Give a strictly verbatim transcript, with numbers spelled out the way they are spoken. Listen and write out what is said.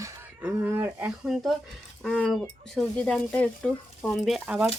আর এখন তো সবজি দামটা একটু কমবে আবার।